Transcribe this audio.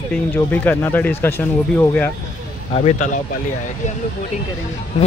जो भी करना था डिस्कशन वो भी हो गया। अभी तालाब पाली आए, हम लोग बोटिंग करेंगे।